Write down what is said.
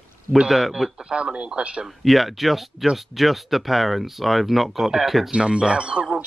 With the family in question. Yeah, just the parents. I've not got the kids' number. Yeah, we'll